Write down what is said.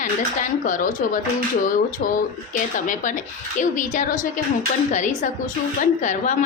Understand કરો છો, બધું જોયો છો કે તમે પણ એવું વિચારો છો કે હું પણ કરી શકું છું, પણ કરવા.